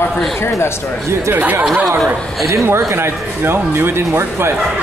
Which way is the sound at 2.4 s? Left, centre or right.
Right.